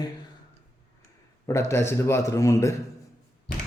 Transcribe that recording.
ഇവിടെ അറ്റാച്ച്ഡ് ബാത്റൂമുണ്ട്.